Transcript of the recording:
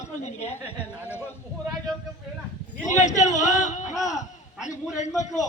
ನಿನಗೆ? ನಿನಗೆ ಅಷ್ಟೇ ಅಲ್ವಾ? ಅಣ್ಣ, ನನಗೆ ಮೂರು ಹೆಣ್ಮಕ್ಳು.